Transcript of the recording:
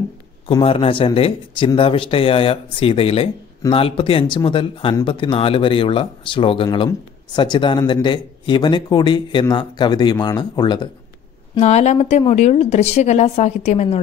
കുമാരനാശാന്റെ ചിന്താവിഷ്ടയായ സീതയിലെ 45 മുതൽ 54 വരെയുള്ള ശ്ലോകങ്ങളും സച്ചിദാനന്ദന്റെ ഇവനെക്കൂടി എന്ന കവിതയുമാണ് ഉള്ളത്. നാലാമത്തെ മൊഡ്യൂൾ ദൃശ്യകലാ സാഹിത്യം.